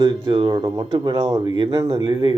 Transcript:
மட்டுமில்லாமல் அவர் என்னென்ன லீலைகள்.